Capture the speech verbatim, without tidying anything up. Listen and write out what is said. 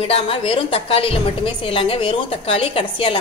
விடாமல் வெறும் தக்காளியில் மட்டுமே செய்யலாங்க. வெறும் தக்காளி கடைசியாக.